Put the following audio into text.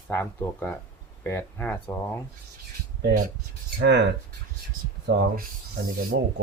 สามตัวก็852 852อันนี้ก็วงกลม